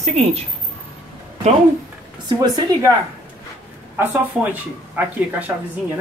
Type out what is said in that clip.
Seguinte, então, se você ligar a sua fonte aqui com a chavezinha,